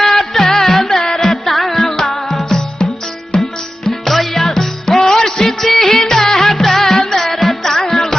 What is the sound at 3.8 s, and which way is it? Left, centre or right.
Music, centre.